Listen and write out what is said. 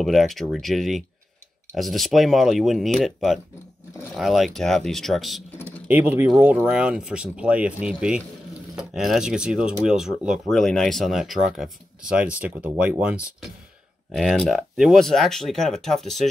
Bit of extra rigidity. As a display model, you wouldn't need it, but I like to have these trucks able to be rolled around for some play if need be. And as you can see, those wheels look really nice on that truck. I've decided to stick with the white ones. And it was actually kind of a tough decision.